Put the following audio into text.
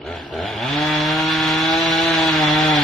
(no speech)